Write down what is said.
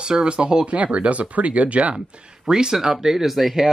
Service the whole camper. It does a pretty good job. Recent update is they have